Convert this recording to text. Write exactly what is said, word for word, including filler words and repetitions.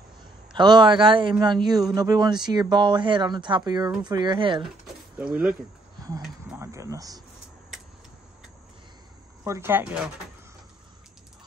Hello, I got it aimed on you. Nobody wanted to see your bald head on the top of your roof of your head. So we looking. Oh my goodness. Where'd the cat go?